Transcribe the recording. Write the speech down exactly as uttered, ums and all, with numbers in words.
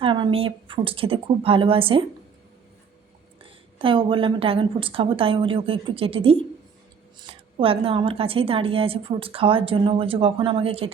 আর আমার মেয়ে ফ্রুটস খেতে খুব ভালোবাসে, তাই ও বললো আমি ড্রাগন ফ্রুটস খাবো, তাই বলি ওকে একটু কেটে দিই। ও একদম আমার কাছেই দাঁড়িয়ে আছে ফ্রুটস খাওয়ার জন্য, বলছে কখন আমাকে কেটে।